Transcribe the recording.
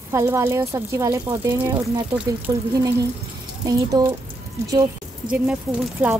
फल वाले और सब्जी वाले पौधे हैं उनमें तो बिल्कुल भी नहीं, नहीं तो जो जिनमें फूल फ्लावर।